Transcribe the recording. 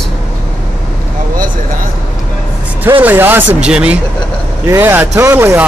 How was it, huh? It's totally awesome, Jimmy. Yeah, totally awesome.